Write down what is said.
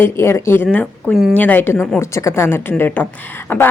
ഇരുന്ന് കുഞ്ഞതായിട്ടൊന്ന് മുറിച്ചൊക്കെ തന്നിട്ടുണ്ട് കേട്ടോ. അപ്പോൾ.